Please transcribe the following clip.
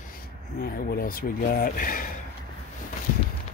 All right, what else we got?